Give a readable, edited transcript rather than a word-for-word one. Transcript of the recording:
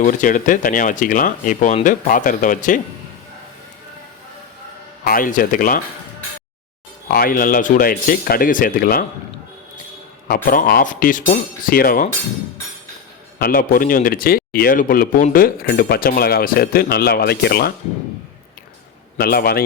உரித்து எடுத்து தனியாக வச்சுக்கலாம். இப்போ வந்து பாத்திரத்தை வச்சு ஆயில் சேர்த்துக்கலாம். ஆயில் நல்லா சூடாயிடுச்சு. கடுகு சேர்த்துக்கலாம். அப்புறம் 1/2 டீஸ்பூன் சீரகம் நல்லா பொரிஞ்சு வந்துடுச்சு. 7 பல்லு பூண்டு, 2 பச்சை மிளகாவை சேர்த்து நல்லா வதக்கிடலாம். நல்லா வதங்கி.